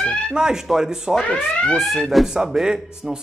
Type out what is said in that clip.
Na história de Sócrates, você deve saber, se não